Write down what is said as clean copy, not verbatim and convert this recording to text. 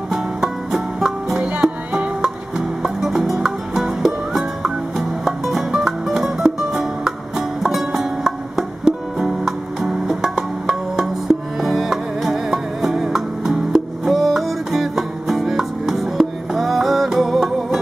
Velada, ¿eh? No sé por qué dices que soy malo.